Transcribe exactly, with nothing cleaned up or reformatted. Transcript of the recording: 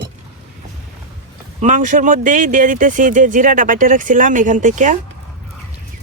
মাংসের মধ্যেই দিয়ে দিতেছি যে জিরাটা বাইটে রাখছিলাম এখান থেকে।